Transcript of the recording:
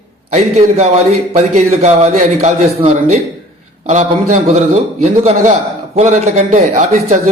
5 కేజీలు కావాలి, 10 కేజీలు కావాలి అని కాల్ చేస్తున్నారండి. అలా పంపించడం కుదరదు. ఎందుకనగా పూల రేట్ల కంటే ఆర్టీసీ ఛార్జీలు.